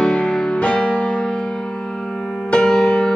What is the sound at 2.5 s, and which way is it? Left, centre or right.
Music, centre.